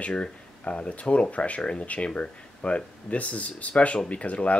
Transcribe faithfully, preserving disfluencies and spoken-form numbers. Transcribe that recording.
Measure uh, the total pressure in the chamber. But this is special because it allows